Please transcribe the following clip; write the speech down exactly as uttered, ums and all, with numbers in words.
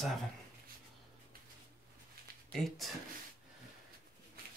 Seven, eight.